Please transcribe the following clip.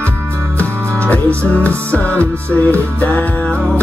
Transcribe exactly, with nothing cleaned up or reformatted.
Chasing the sunset down.